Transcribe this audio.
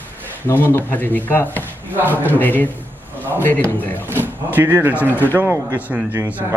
너무 높아지니까 조금 내리는 거예요. 길이를 지금 조정하고 계시는 중이신가요?